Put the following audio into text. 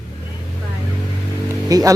Bye.